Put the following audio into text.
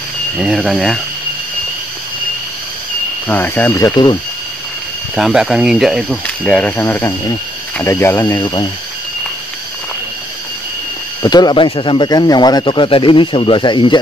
Ini rekan ya. Nah, saya bisa turun sampai akan nginjak itu daerah sana rekan. Ini ada jalan nih rupanya. Betul apa yang saya sampaikan, yang warna coklat tadi ini sudah saya injak.